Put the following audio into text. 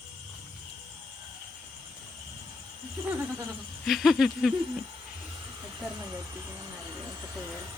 എത്ര കത്തിക്കണം.